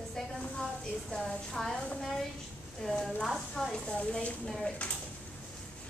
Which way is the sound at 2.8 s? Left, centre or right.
Centre.